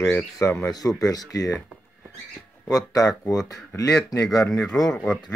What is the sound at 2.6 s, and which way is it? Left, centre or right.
Speech, left.